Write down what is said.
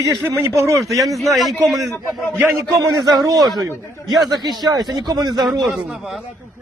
Підійшли мені погрожувати, я не знаю, я нікому не загрожую. Я захищаюся, нікому не загрожую. Відносно вас.